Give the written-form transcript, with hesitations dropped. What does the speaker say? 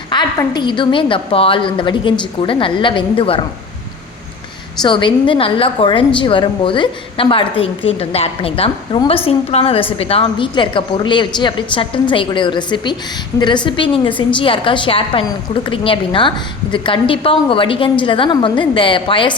Add பண்ணிட்டு இதுவுமே இந்த பால் இந்த வடிகஞ்சி கூட நல்லா வெந்து வரணும். ஸோ வெந்து நல்லா குழஞ்சி வரும்போது நம்ம அடுத்த இன்க்ரீடியன்ட் வந்து ஆட் பண்ணிக்கலாம். ரொம்ப சிம்பிளான ரெசிபி தான். வீட்டில் இருக்க பொருளே வச்சு அப்படியே சட்டுன்னு செய்யக்கூடிய ஒரு ரெசிபி. இந்த ரெசிபி நீங்கள் செஞ்சு யாருக்காவது ஷேர் பண்ணி கொடுக்குறீங்க அப்படின்னா இது கண்டிப்பாக உங்கள் வடிகஞ்சியில் தான் நம்ம வந்து இந்த பாயாசம்.